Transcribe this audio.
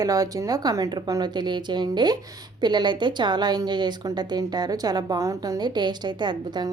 ఎలా వచ్చిందో కామెంట్ రూపంలో తెలియచేయండి. పిల్లలైతే చాలా ఎంజాయ్ చేసుకుంటూ తింటారు, చాలా బాగుంటుంది, టేస్ట్ అయితే అద్భుతంగా.